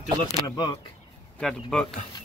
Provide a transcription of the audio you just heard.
To look in the book. Got the book.